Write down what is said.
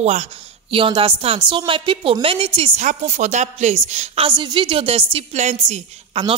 You understand? So my people, many things happen for that place. As the video, there's still plenty. I no.